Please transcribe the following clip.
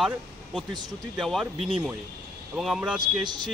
প্রতিশ্রুতি দেওয়ার বিনিময়ে। এবং আমরা আজকে এসেছি।